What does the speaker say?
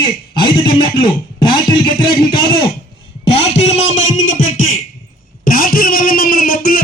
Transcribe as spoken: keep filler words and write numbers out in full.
ఐదు డిమాండ్లు. ఫ్యాక్టరీలకు వ్యతిరేకం కాదు. ఫ్యాక్టరీలు మా మీద పెట్టి, ఫ్యాక్టరీల వల్ల మమ్మల్ని మగ్గుల్లో.